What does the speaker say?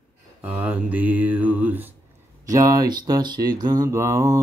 Adeus, já está chegando a hora.